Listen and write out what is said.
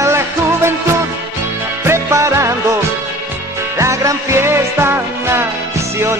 La juventud preparando la gran fiesta nacional.